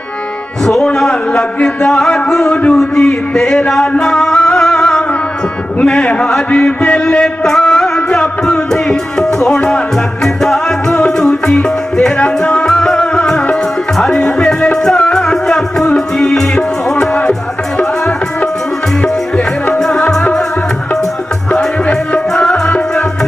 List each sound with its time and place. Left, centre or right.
0.6 s a man's voice: centre
4.0 s music: centre
5.8 s a sound: centre
10.2 s music: centre
19.8 s music: centre
21.5 s music: centre